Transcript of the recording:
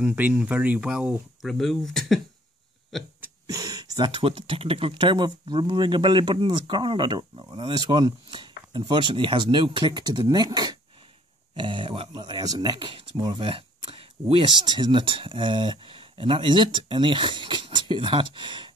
Been very well removed. Is that what the technical term of removing a belly button is called? I don't know. Now this one, unfortunately, has no click to the neck. Well, not that it has a neck. It's more of a waist, isn't it? And that is it. And you can do that.